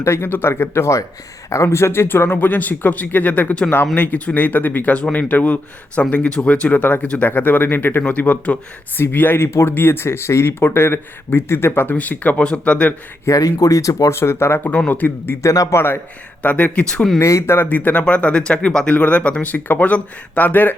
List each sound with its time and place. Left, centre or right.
0.0 s speech: left
1.5 s speech: left
8.0 s speech: left
9.0 s speech: left
11.9 s speech: left
13.2 s speech: left
14.2 s speech: left
14.6 s speech: left
15.4 s speech: left
15.7 s speech: left
16.4 s speech: left
17.2 s speech: left
17.4 s speech: left
17.7 s speech: left